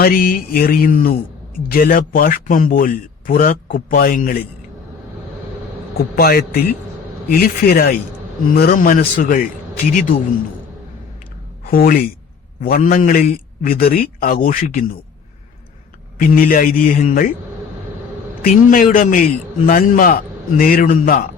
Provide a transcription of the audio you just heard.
വാരി എറിയുന്നു ജലബാഷ്പം പോൽ പുറക്കുപ്പായങ്ങളിൽ. കുപ്പായത്തിൽ ഇളിഭ്യരായി നിറമനസ്സുകൾ ചിരിതൂവുന്നു. ഹോളി വർണ്ണങ്ങളിൽ വിതറി ആഘോഷിക്കുന്നു. പിന്നിലെ ഐതിഹ്യങ്ങൾ: തിന്മയുടെ മേൽ നന്മ നേരിടുന്ന.